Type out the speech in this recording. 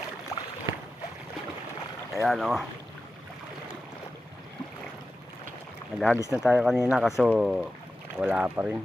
Ayan oh. Naghagis na tayo kanina kaso wala pa rin.